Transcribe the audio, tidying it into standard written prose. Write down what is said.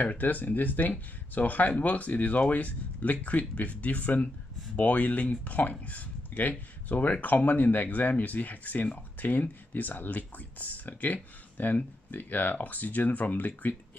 Characters in this thing. So how it works, it is always liquid with different boiling points. Okay, so very common in the exam, you see hexane, octane, these are liquids. Okay, then the oxygen from liquid